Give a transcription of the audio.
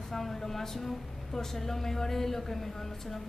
Esforzamos lo máximo por ser los mejores en lo que mejor se nos.